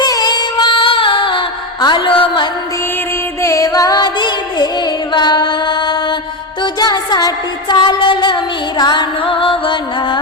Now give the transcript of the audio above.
देवा, आलो मंदिरी देवादी देवा, तुझ्यासाठी चालल मी रानोवना.